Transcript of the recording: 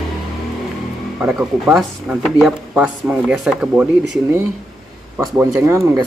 Pada kekupas, nanti dia pas menggesek ke bodi di sini, pas boncengan menggesek.